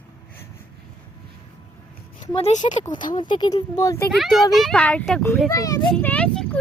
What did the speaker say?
তোমাদের সাথে কথা বলতে বলতে কিন্তু আমি পার্কটা ঘুরে ফেলছি।